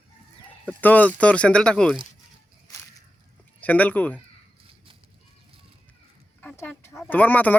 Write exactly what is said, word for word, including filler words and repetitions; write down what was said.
তো তোর স্যান্ডেলটা কই? স্যান্ডেল কই? তোমার মা তোমাকে।